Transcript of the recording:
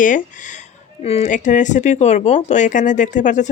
একটা রেসিপি করব। তো এখানে দেখতে পারতেছেন।